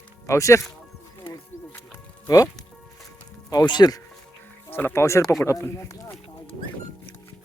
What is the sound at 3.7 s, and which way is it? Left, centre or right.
Speech, left.